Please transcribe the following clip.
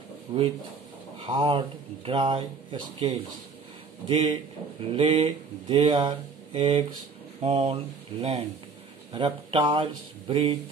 with hard, dry scales. They lay their eggs on land. Reptiles breathe.